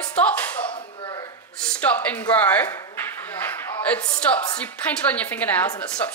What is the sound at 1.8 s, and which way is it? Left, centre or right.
A woman's voice, centre.